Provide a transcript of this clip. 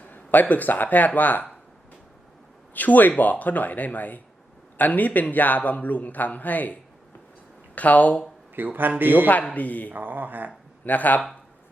ไปปรึกษาแพทย์ว่า ช่วยบอกเขาหน่อยได้ไหม อันนี้เป็นยาบำรุงทำให้เขา ผิวพรรณดี ผิวพรรณดี อ๋อฮะ นะครับ